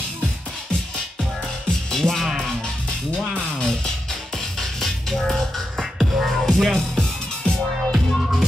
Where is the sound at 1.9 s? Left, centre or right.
Centre.